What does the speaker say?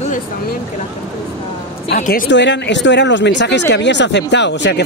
También, que la gente está. Ah, que esto eran los mensajes que habías aceptado, o sea que.